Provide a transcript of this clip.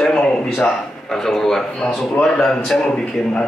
Saya mau bisa langsung keluar. Langsung keluar dan saya mau bikin.